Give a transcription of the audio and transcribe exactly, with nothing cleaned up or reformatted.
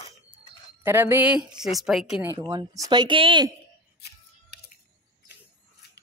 Tara, bi. Si Spiky na iwan. Spiky!